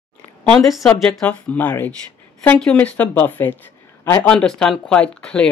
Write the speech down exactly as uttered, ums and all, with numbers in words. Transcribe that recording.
On the subject of marriage, thank you, Mister Buffett. I understand quite clearly.